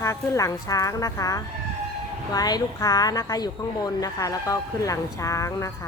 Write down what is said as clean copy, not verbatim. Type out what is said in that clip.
ขึ้นหลังช้างนะคะ ไว้ลูกค้านะคะอยู่ข้างบนนะคะ แล้วก็ขึ้นหลังช้างนะคะ